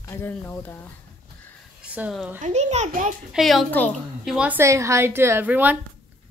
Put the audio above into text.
I didn't know that. So, I think that hey uncle, you want to say hi to everyone?